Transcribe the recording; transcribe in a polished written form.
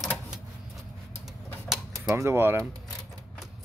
From the bottom.